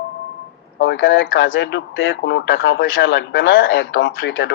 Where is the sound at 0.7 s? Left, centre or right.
Left.